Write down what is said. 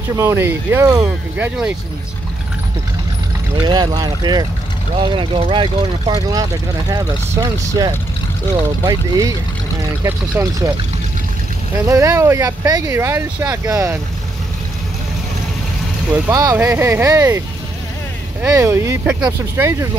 Matrimony. Yo, congratulations. Look at that line up here. They're all gonna go right, go in the parking lot. They're gonna have a sunset, little bite to eat and catch the sunset. And look at that, we got Peggy riding shotgun with Bob. Hey, hey, hey. Hey, well, you picked up some strangers.